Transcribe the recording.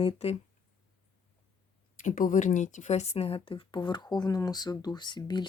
І поверніть весь негатив по Верховному суду, всі біль.